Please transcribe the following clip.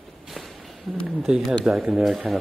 They had back in there kind of